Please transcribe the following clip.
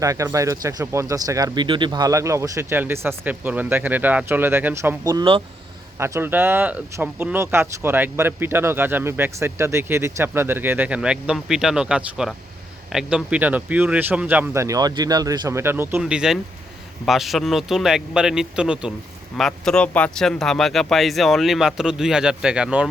ঢাকার বাইরে হচ্ছে 150 টাকা। আর ভিডিওটি ভালো লাগলে অবশ্যই চ্যানেলটি সাবস্ক্রাইব করবেন। দেখেন এটা আঁচলে দেখেন সম্পূর্ণ আঁচলটা সম্পূর্ণ কাজ করা, একবারে পিটানো কাজ। আমি ব্যাক সাইডটা দেখিয়ে দিচ্ছি আপনাদেরকে। দেখেন একদম পিটানো কাজ করা, একদম পিটানো, পিওর রেশম জামদানি, অরিজিনাল রেশম। এটা নতুন ডিজাইন, বাসন নতুন, একবারে নিত্য নতুন। মাত্র পাচ্ছেন ধামাকা প্রাইসে অনলি মাত্র 2000 টাকা।